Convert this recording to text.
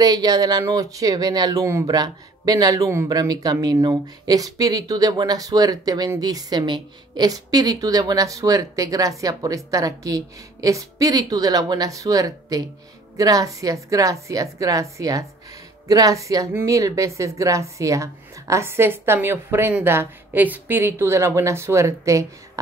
Estrella de la noche, ven alumbra, ven alumbra mi camino. Espíritu de buena suerte, bendíceme. Espíritu de buena suerte, gracias por estar aquí. Espíritu de la buena suerte, gracias, gracias, gracias. Gracias, mil veces gracias. Acepta mi ofrenda, Espíritu de la buena suerte.